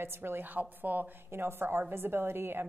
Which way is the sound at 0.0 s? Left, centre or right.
Right.